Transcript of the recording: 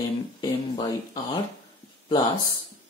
M M by R plus.